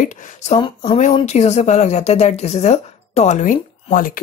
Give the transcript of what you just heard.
सो हमें उन चीज़ों से पता लग जाता है that this is a toluene molecule.